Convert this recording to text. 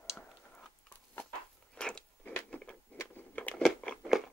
(no speech)